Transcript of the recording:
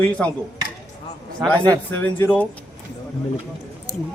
ही सांगतो, 9870.